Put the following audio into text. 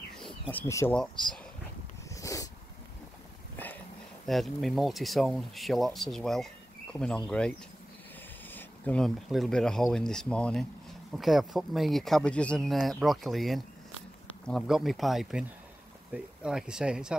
That's my shallots. There's my multisown shallots as well, coming on great. Done a little bit of hoeing this morning. Okay, I've put my cabbages and broccoli in, and I've got my piping. But like I say, it's